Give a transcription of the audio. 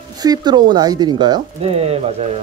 수입 들어온 아이들인가요? 네, 맞아요.